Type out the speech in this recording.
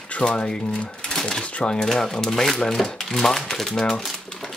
Just trying it out on the mainland market now.